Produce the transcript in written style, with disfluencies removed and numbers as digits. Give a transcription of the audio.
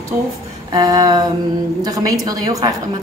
Tof. De gemeente wilde heel graag een